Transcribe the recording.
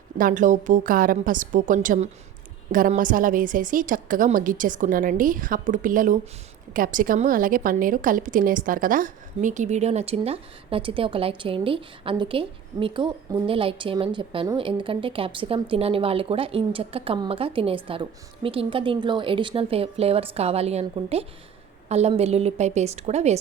దాంట్లో ఉప్పు, కారం, పసుపు, కొంచెం గరం మసాలా వేసేసి చక్కగా మగ్గిచ్చేసుకున్నానండి. అప్పుడు పిల్లలు క్యాప్సికమ్ అలాగే పన్నీరు కలిపి తినేస్తారు కదా. మీకు ఈ వీడియో నచ్చిందా? నచ్చితే ఒక లైక్ చేయండి. అందుకే మీకు ముందే లైక్ చేయమని చెప్పాను, ఎందుకంటే క్యాప్సికమ్ తినని వాళ్ళు కూడా ఇంచక్క కమ్మగా తినేస్తారు. మీకు ఇంకా దీంట్లో ఎడిషనల్ ఫ్లేవర్స్ కావాలి అనుకుంటే అల్లం వెల్లుల్లిపాయ పేస్ట్ కూడా వేసుకో.